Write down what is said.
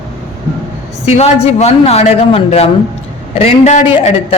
சிவாஜி 1 நாடக மன்றம், ரெண்டாடி அடுத்த.